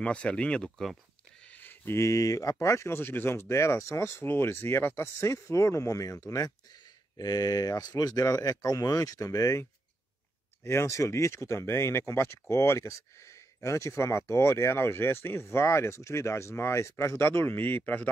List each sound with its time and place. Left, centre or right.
0.0 s speech: centre
1.4 s a sound: left
2.0 s speech: left
3.0 s speech: left
4.2 s speech: left
7.2 s speech: left
10.6 s speech: left